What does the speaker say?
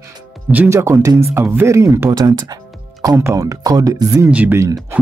Ginger contains a very important compound called zingibain,